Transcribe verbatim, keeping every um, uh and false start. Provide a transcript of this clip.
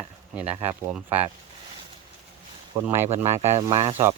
นี่นะครับผมฝาก คนใหม่เพิ่นมาก็มาสอบ